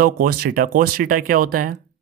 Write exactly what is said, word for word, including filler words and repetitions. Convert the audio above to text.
तो cos theta, cos theta क्या होता है?